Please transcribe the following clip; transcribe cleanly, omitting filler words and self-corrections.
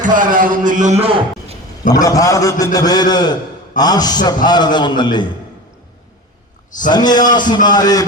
ാകുന്നില്ലല്ലോ. നമ്മുടെ ഭാരതത്തിന്റെ പേര് ആർഷഭാരതമെന്നല്ലേ? സന്യാസിമാരെ.